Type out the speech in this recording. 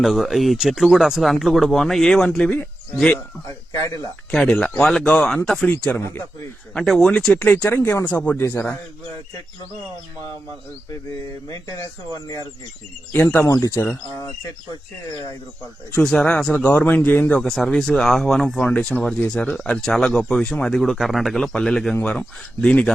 ఈ చెట్లు కూడా అసలు అంట్లు కూడా బాగున్నాయి. ఏ వంటలు ఇవి? జే క్యాడిలా. క్యాడిలా. వాళ్ళకి అంతా ఫ్రీ ఇచ్చారు మీకు? ఫ్రీ ఇచ్చారు. అంటే ఓన్లీ చెట్లే ఇచ్చారా, ఇంకేమైనా సపోర్ట్ చేశారా? చెట్లను ఇది మెయింటెనెన్స్ 1 ఇయర్ ఇచ్చింది. ఎంత అమౌంట్ ఇచ్చారు? చెట్టుకు వచ్చి 5 రూపాయలు. చూసారా, అసలు గవర్నమెంట్ చేయింది ఒక సర్వీస్ ఆహ్వానం ఫౌండేషన్ వారు చేశారు. అది చాలా గొప్ప విషయం. అది కూడా కర్ణాటకలో పల్లెల గంగవరం. దీని.